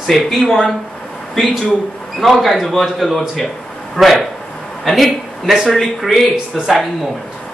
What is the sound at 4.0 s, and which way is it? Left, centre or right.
Speech, centre.